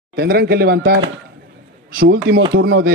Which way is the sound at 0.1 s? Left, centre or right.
Right.